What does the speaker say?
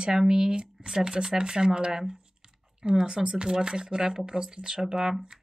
Serce sercem, ale no, są sytuacje, które po prostu trzeba.